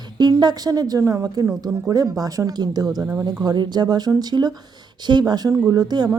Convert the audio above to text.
ইন্ডাকশানের জন্য আমাকে নতুন করে বাসন কিনতে হতো না, মানে ঘরের যা বাসন ছিল সেই বাসনগুলোতেই আমার।